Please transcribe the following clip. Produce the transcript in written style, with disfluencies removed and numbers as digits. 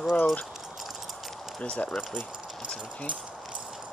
Road. There's that Ripley. Is that okay?